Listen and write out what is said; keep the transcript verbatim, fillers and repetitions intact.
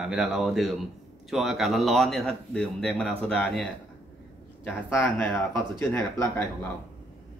เวลาเราดื่มช่วงอากาศร้อนๆเนี่ยถ้าดื่มแดงมะนาวโซดาเนี่ย จะสร้างความสดชื่นให้กับร่างกายของเรา